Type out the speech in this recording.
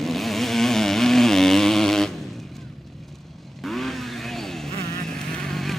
(no speech)